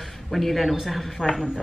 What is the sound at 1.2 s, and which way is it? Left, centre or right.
Speech, right.